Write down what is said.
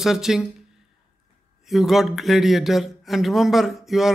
Searching, you got Gladiator, and remember, you are